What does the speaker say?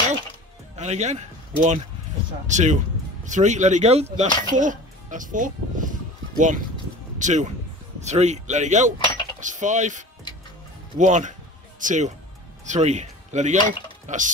Go. And again. 1, 2, 3. Let it go. That's 4. That's 4. 1, 2, 3. Let it go. That's 5. 1, 2, 3. Let it go. That's